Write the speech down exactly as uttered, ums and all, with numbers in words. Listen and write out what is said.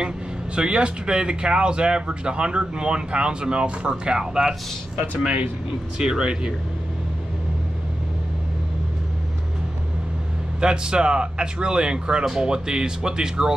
So yesterday the cows averaged a hundred and one pounds of milk per cow. That's, that's amazing. You can see it right here. That's, uh, that's really incredible what these what these girls